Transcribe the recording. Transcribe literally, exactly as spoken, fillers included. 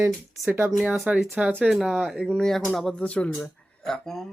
Set up নিয়ে আসার ইচ্ছা আছে, না এগুলোই এখন আপাতত চলবে? এখন।